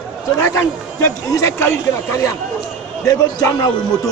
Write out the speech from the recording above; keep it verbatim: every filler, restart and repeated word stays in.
So now I can take, he said carry, you can carry am. They go jam now with motor.